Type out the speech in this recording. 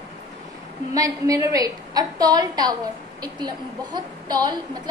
Minaret, a tall tower, एक बहुत toll मतलब।